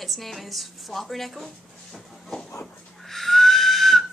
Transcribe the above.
Its name is Floppernickel.